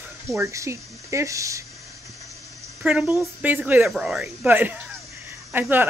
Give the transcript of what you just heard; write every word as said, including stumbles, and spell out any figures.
Worksheet-ish printables. Basically, they're for Ari, but I thought